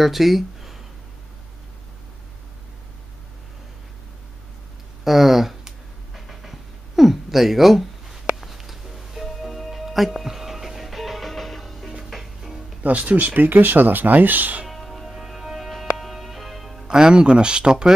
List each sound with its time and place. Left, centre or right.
0.0 s speech: centre
5.0 s a sound: centre
12.1 s music: centre
12.8 s speech: right
14.7 s music: centre
16.8 s speech: right